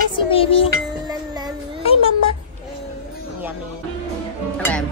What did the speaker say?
Bless you, baby. Hi, Mama. Yummy. Okay.